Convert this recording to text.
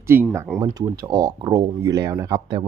จริงหนังมันจวนจะออกโรงอยู่แล้วนะครับแต่